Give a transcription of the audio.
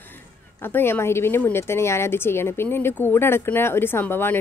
അപ്പോൾ ഞാൻ മഗ്‌രിബിന്റെ മുന്നേ തന്നെ ഞാനത് ചെയ്യണം. പിന്നെ എന്റെ കൂടെ നടക്കുന്ന ഒരു സംഭവമാണ്.